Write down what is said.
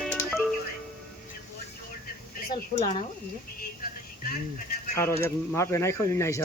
અસલ ફૂલાણા હો. ખારો એક માપે નાખ્યો ને એના.